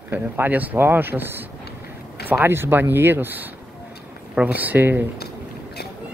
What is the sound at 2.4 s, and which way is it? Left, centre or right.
A man's voice, right.